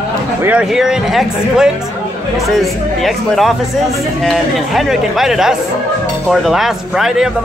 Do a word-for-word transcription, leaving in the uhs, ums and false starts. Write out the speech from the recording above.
We are here in XSplit. This is the XSplit offices, and, and Henrik invited us for the last Friday of the